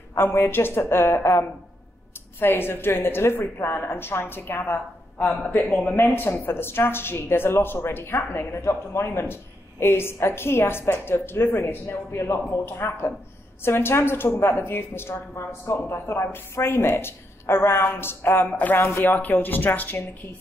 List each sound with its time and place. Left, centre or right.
0.2 s a woman's voice: left
2.4 s speech: left
5.4 s speech: left
18.8 s a woman's voice: left
19.0 s speech: left